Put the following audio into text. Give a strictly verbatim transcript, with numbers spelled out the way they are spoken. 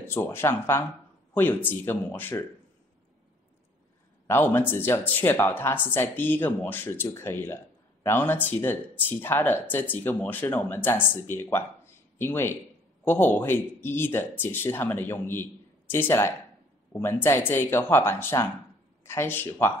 左上方会有几个模式，然后我们只要确保它是在第一个模式就可以了。然后呢，其的其他的这几个模式呢，我们暂时别管，因为过后我会一一的解释它们的用意。接下来，我们在这个画板上开始画。